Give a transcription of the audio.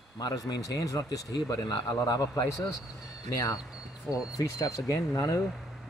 Maras means hands, not just here, but in a lot of other places. Now, for fish traps again, Nganu.